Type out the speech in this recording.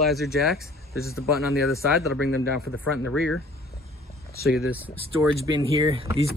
Jacks. There's just a button on the other side that'll bring them down for the front and the rear. Show you this storage bin here. These